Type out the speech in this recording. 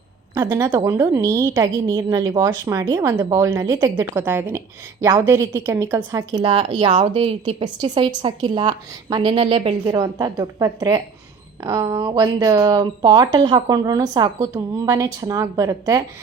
ಅದನ್ನು ತೊಗೊಂಡು ನೀಟಾಗಿ ನೀರಿನಲ್ಲಿ ವಾಶ್ ಮಾಡಿ ಒಂದು ಬೌಲ್ನಲ್ಲಿ ತೆಗೆದಿಟ್ಕೋತಾ ಇದ್ದೀನಿ. ಯಾವುದೇ ರೀತಿ ಕೆಮಿಕಲ್ಸ್ ಹಾಕಿಲ್ಲ, ಯಾವುದೇ ರೀತಿ ಪೆಸ್ಟಿಸೈಡ್ಸ್ ಹಾಕಿಲ್ಲ, ಮನೆಯಲ್ಲೇ ಬೆಳೆದಿರೋವಂಥ ದೊಡ್ಡಪತ್ರೆ. ಒಂದು ಪಾಟಲ್ಲಿ ಹಾಕ್ಕೊಂಡ್ರೂ ಸಾಕು, ತುಂಬಾ ಚೆನ್ನಾಗಿ ಬರುತ್ತೆ.